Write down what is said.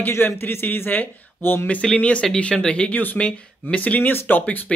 की जो M3 series है वो मिसलिनियस एडिशन रहेगी, उसमें मिसलिनियस टॉपिक्स पे।